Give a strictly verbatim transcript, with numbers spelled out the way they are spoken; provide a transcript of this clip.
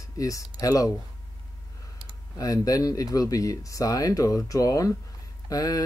is hello, and then it will be signed or drawn. And